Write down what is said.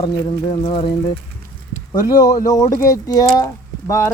പറഞ്ഞിരുന്നത് എന്ന് പറയുന്നത് ഒരു ലോഡ് കയറ്റിയ ഭാരം.